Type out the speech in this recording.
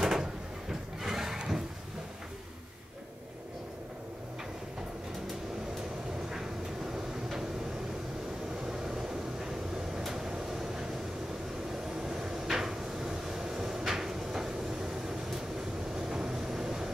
(no speech)